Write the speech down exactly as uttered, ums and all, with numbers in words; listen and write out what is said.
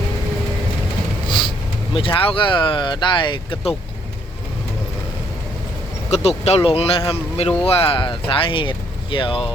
เมื่อเช้าก็ได้กระตุก กระตุกเจ้าหลงนะครับ ไม่รู้ว่าสาเหตุเกี่ยว